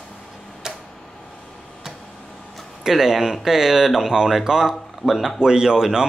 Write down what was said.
Cái đèn, cái đồng hồ này có bình ắc quy vô thì nó.